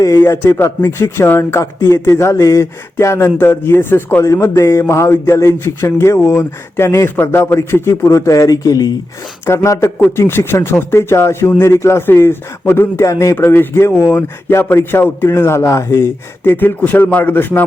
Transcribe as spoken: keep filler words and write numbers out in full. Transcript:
याचे प्राथमिक शिक्षण काकती येथे झाले. त्यानंतर G S S कॉलेजमध्ये महाविद्यालयीन शिक्षण घेऊन त्याने स्पर्धा परीक्षेची पूर्वतयारी केली. कर्नाटक कोचिंग शिक्षण संस्थेच्या शिवनेरी क्लासेसमधून त्याने प्रवेश घेऊन या परीक्षा उत्तीर्ण झाला आहे. तेथील कुशल मार्गदर्शना.